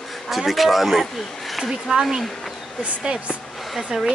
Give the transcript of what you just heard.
To be climbing. Happy to be climbing the steps. That's a